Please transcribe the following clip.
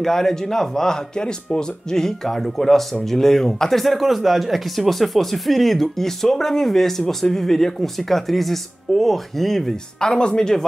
Berengária de Navarra, que era esposa de Ricardo Coração de Leão. A terceira curiosidade é que se você fosse ferido e sobrevivesse, você viveria com cicatrizes horríveis. Armas medievais